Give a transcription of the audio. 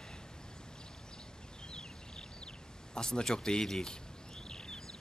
Aslında çok da iyi değil.